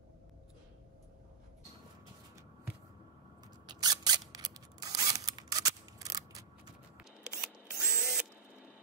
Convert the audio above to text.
(no speech)